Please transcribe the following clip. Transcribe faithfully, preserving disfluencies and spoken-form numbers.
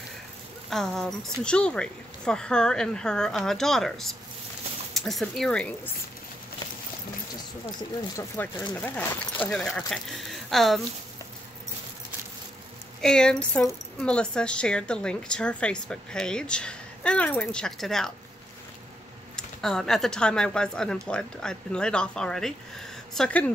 Um, some jewelry for her and her uh, daughters, and some earrings. I just realized the earrings don't feel like they're in the bag. Oh, here they are. Okay. Um, and so Melissa shared the link to her Facebook page, and I went and checked it out. Um, at the time I was unemployed. I'd been laid off already, so I couldn't